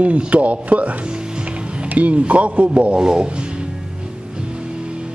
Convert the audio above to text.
Un top in cocobolo.